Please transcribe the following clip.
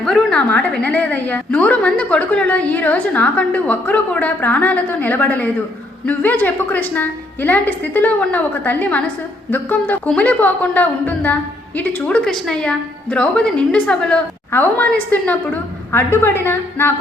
ఎవరూ నా మాట వినలేదయ్యా. 100 మంది కొడుకులలో ఈ రోజు నాకంటూ ఒక్కరు కూడా ప్రాణాలతో నిలబడలేదు. నువ్వే చెప్పు కృష్ణ, ఇలాంటి స్థితిలో ఉన్న ఒక తల్లి మనసు దుఃఖంతో కుమిలిపోకుండా ఉంటుందా? ఇటు చూడు కృష్ణయ్య, ద్రౌపది నిండు సభలో అవమానిస్తున్నప్పుడు అడ్డుపడిన నా